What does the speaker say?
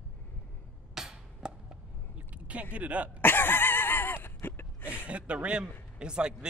You can't get it up. The rim is like this.